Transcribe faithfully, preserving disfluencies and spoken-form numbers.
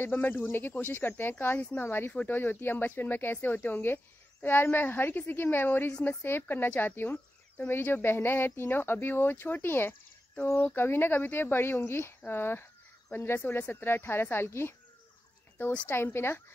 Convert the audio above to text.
Album में ढूंढने की कोशिश करते हैं, काश इसमें हमारी फ़ोटोज़ होती है, हम बचपन में कैसे होते होंगे। तो यार मैं हर किसी की मेमोरीज इसमें सेव करना चाहती हूँ। तो मेरी जो बहनें हैं तीनों, अभी वो छोटी हैं, तो कभी ना कभी तो ये बड़ी होंगी, पंद्रह सोलह सत्रह अट्ठारह साल की। तो उस टाइम पे ना।